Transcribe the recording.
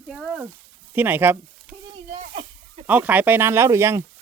เจอ ที่ไหนครับ ที่นี่แหละ เอาขายไปนานแล้วหรือยัง?